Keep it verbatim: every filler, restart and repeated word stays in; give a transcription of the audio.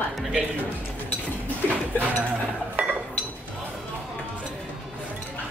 I get you.